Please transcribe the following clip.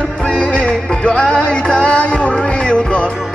Ṛebbi, dduɛa-i ta yurri uḍar.